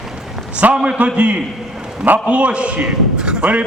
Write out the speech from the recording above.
Саме тоді на площі перед